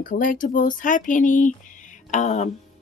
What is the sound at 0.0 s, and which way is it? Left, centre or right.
Speech, left.